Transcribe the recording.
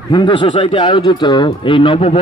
Hindu society আয়োজিত এই নববর্ষ।